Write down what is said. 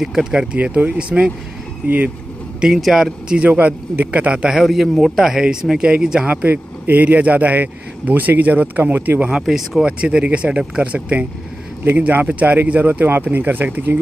दिक्कत करती है। तो इसमें ये 3-4 चीज़ों का दिक्कत आता है। और ये मोटा है, इसमें क्या है कि जहाँ पे एरिया ज़्यादा है, भूसे की ज़रूरत कम होती है, वहाँ पे इसको अच्छे तरीके से अडप्ट कर सकते हैं। लेकिन जहाँ पे चारे की ज़रूरत है वहाँ पे नहीं कर सकते, क्योंकि।